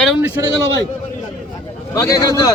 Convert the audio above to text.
1900 টাকা গেল ভাই। বাকি 1000।